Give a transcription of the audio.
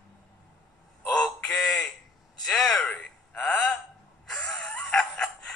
Okay, Jerry, huh?